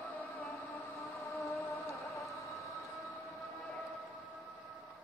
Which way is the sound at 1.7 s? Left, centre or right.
Left.